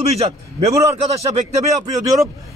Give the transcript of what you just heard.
Olmayacak. Memur arkadaşlar bekleme yapıyor diyorum.